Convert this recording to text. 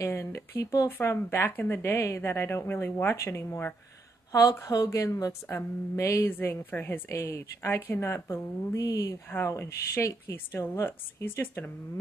And people from back in the day that I don't really watch anymore. Hulk Hogan looks amazing for his age. I cannot believe how in shape he still looks. He's just an